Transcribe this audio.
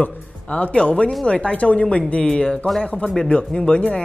Kiểu với những người tay trâu như mình thì có lẽ không phân biệt được, nhưng với những anh